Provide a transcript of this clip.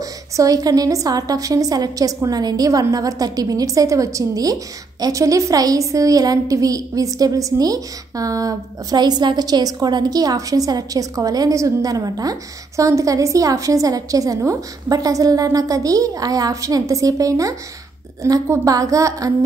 So ఇక్కడ నేను sort option select చేసుకున్నానండి. 1 hour 30 minutes అయితే వచ్చింది. యాక్చువల్లీ ఫ్రైస్ ఇలాంటివి వెజిటేబుల్స్ని ఫ్రైస్ లాగా చేసుకోవడానికి ఈ ఆప్షన్ సెలెక్ట్ చేసుకోవాలి అనేసి ఉందనమాట. సో అందుకనేసి ఈ ఆప్షన్ సెలెక్ట్ చేశాను. బట్ అసలు నాకు అది ఆ ఆప్షన్ ఎంతసేపు అయినా నాకు బాగా.